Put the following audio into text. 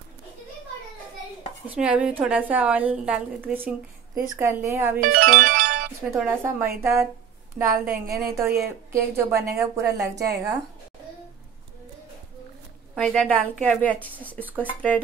इसमें अभी थोड़ा सा ऑयल डाल के ग्रीस कर लिए। अभी इसमें थोड़ा सा मैदा डाल देंगे, नहीं तो ये केक जो बनेगा पूरा लग जाएगा। मैदा डाल के अभी अच्छे से इसको स्प्रेड।